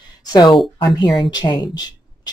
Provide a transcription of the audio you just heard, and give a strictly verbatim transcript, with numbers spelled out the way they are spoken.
So I'm hearing change.